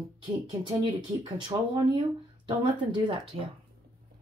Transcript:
can continue to keep control on you. Don't let them do that to you.